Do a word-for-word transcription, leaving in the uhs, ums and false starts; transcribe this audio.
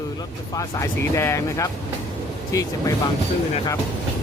รถไฟฟ้าสายสีแดงนะครับ ที่จะไปบางซื่อนะครับ